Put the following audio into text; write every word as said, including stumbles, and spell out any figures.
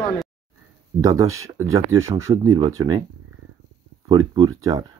দ্বাদশ জাতীয় সংসদ নির্বাচনে ফরিদপুর চার।